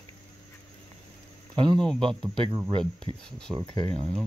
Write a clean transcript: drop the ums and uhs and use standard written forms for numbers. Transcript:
I don't know about the bigger red pieces, okay? I don't